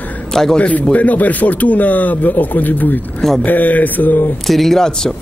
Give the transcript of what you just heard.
Hai contribuito? No, per fortuna ho contribuito. Vabbè. È stato... Ti ringrazio.